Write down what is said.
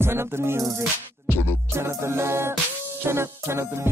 Turn up the music. Turn up the love. Turn up the.